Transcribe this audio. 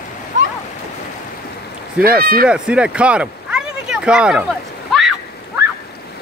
See that? See that? See that? Caught him. I didn't even get wet that much.